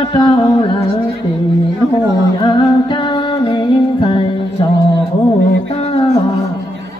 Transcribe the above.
Rau lawv tim nug yav kab me ntxhais nraug mus tab los.